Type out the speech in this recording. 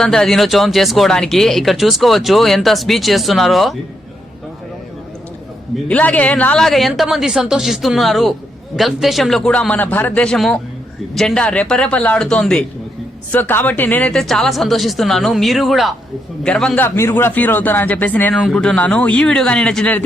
స్వాతంత్ర దినోత్సవం చేసుకోవడానికి ఇక్కడ చూసుకోవచ్చు ఎంత స్పీచ్ చేస్తున్నారో. ఇలాగే నాలాగా ఎంతమంది సంతోషిస్తున్నారు. గల్ఫ్ దేశంలో కూడా మన భారతదేశము జెండా రెపరెపలాడుతోంది. సో కాబట్టి నేనైతే చాలా సంతోషిస్తున్నాను. మీరు కూడా గర్వంగా మీరు కూడా ఫీల్ అవుతారని చెప్పేసి నేను అనుకుంటున్నాను. ఈ వీడియో కానీ నచ్చినట్లయితే.